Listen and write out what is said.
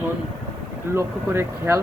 একটু লক্ষ্য করে খেয়াল।